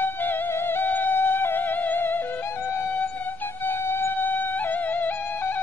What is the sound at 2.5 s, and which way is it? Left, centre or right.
Music, left.